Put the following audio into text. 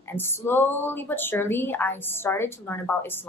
And slowly but surely, I started to learn about Islam.